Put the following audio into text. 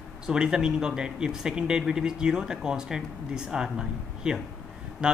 So what is the meaning of that? If second derivative is 0, the constant, these are 9 here. Now.